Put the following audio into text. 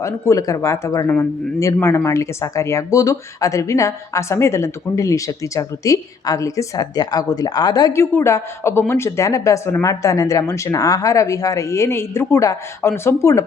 ಅನುಕೂಲಕರ ವಾತಾವರಣವನ್ನು ನಿರ್ಮಾಣ ಮಾಡಲಿಕ್ಕೆ ಸಹಕಾರಿಯಾಗ್ಬೋದು. ಅದರ ವಿನ ಆ ಸಮಯದಲ್ಲಂತೂ ಕುಂಡಲಿನಿ ಶಕ್ತಿ ಜಾಗೃತಿ ಆಗಲಿಕ್ಕೆ ಸಾಧ್ಯ ಆಗೋದಿಲ್ಲ. ಆದಾಗ್ಯೂ ಕೂಡ ಒಬ್ಬ ಮನುಷ್ಯ ಧ್ಯಾನಾಭ್ಯಾಸವನ್ನು ಮಾಡ್ತಾನೆ ಅಂದರೆ ಆ ಮನುಷ್ಯನ ಆಹಾರ ವಿಹಾರ ಏನೇ ಇದ್ದರೂ ಕೂಡ ಅವನು ಸಂಪೂರ್ಣ.